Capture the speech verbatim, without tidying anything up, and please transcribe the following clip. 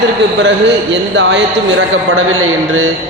இதற்கு பிறகு எந்த ஆயத்தும் இறக்கப்படவில்லை என்று.